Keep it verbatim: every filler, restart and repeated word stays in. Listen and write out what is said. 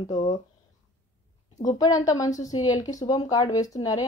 గుప్పెడంత మనసు సీరియల్కి శుభం కార్డ్ వేస్తున్నారే.